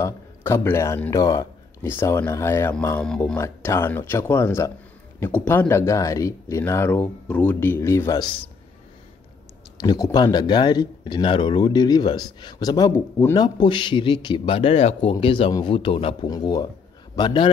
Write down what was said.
Kabla ya ndoa ni sawa na haya mambo matano. Cha kwanza ni kupanda gari linalorudi reverse. Ni kupanda gari linalorudi reverse, kwa sababu unaposhiriki, badala ya kuongeza mvuto unapungua, badala.